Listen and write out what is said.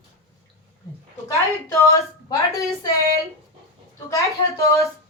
तू काय विकतोस? What do you sell? तू काय खेळतोस?